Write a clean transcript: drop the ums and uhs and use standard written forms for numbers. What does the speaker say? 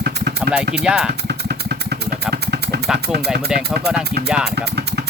ทำอะไรกินหญ้า ดูนะครับ ผมตักกุ้งไก่มดแดงเขาก็นั่งกินหญ้านะครับ